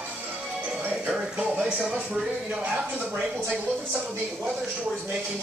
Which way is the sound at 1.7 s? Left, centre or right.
Right.